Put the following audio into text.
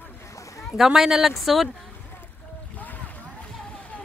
Gamay na lagsod.